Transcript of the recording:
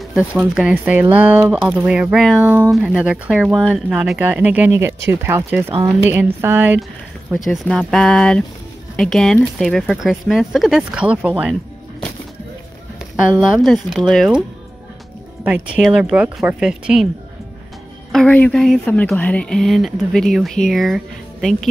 This one's going to say love all the way around. Another clear one, Nautica. And again, you get two pouches on the inside, which is not bad. Again, save it for Christmas. Look at this colorful one. I love this blue by Taylor Brook for 15. All right, you guys, I'm going to go ahead and end the video here. Thank you.